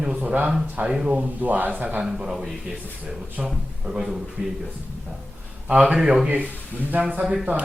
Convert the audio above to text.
요소랑 자유로움도 앗아가는 거라고 얘기했었어요. 그렇죠? 결과적으로 그 얘기였습니다. 아, 그리고 여기 문장 삽입도 하나.